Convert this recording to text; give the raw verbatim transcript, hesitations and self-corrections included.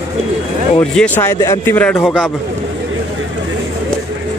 और ये शायद अंतिम रेड होगा अब।